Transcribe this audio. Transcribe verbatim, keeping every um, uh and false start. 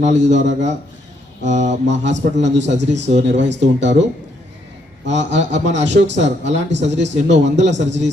Technology ద్వారాగా ఆ, మా హాస్పిటల్ నందు సర్జరీస్ నిర్వహిస్తూ ఉంటారు. ఆ, ఆ, మన అశోక్ సార్ అలాంటి సర్జరీస్ ఎన్నో వందల సర్జరీస్.